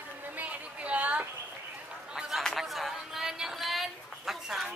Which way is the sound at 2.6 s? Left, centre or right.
Centre.